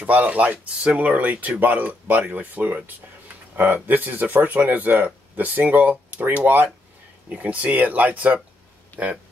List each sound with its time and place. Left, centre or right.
0.0 s speech: right